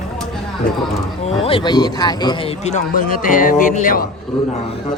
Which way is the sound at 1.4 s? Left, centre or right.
Centre.